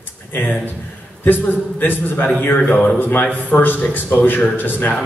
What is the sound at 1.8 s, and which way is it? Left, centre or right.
A man's voice, left.